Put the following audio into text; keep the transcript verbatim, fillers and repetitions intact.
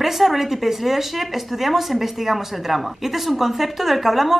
Empresa Reality Based Leadership estudiamos e investigamos el drama. Y este es un concepto del que hablamos.